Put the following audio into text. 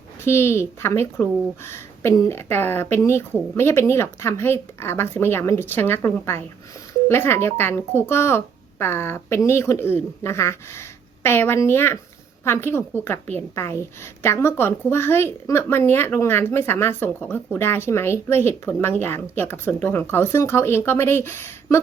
ที่ทำให้ครูเป็นแต่เป็นหนี้ครูไม่ใช่เป็นหนี้หรอกทำให้บางสิ่งบางอย่างมันหยุดชะงักลงไป และขณะเดียวกันครูก็ เป็นหนี้คนอื่นนะคะ แต่วันนี้ความคิดของครูกลับเปลี่ยนไป จากเมื่อก่อนครูว่าเฮ้ยเมื่อวันนี้โรงงานไม่สามารถส่งของให้ครูได้ใช่ไหมด้วยเหตุผลบางอย่างเกี่ยวกับส่วนตัวของเขา ซึ่งเขาเองก็ไม่ได้เมื่อ